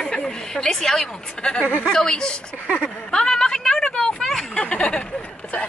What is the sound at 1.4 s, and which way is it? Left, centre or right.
Speech, left.